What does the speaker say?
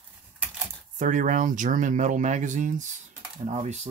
30 round German metal magazines, and obviously